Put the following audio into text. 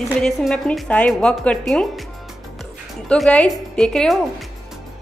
इस वजह से मैं अपनी सारे वर्क करती हूँ। तो गाइस देख रहे हो।